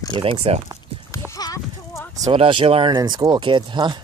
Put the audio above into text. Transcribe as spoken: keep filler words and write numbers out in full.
You think so? You have to walk. So what else you learning in school, kid, huh?